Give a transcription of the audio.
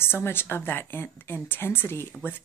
So much of that intensity.